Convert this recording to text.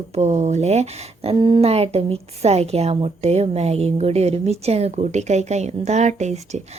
പോലെ നന്നായിട്ട് മിക്സാക്കി ആ മുട്ടയും മാഗിയും കൂടി ഒരുമിച്ച് അങ്ങ് കൂട്ടി കഴിക്കാൻ എന്താ ടേസ്റ്റ്.